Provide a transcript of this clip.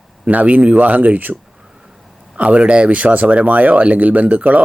നവീൻ വിവാഹം കഴിച്ചു. അവരുടെ വിശ്വാസപരമായോ അല്ലെങ്കിൽ ബന്ധുക്കളോ.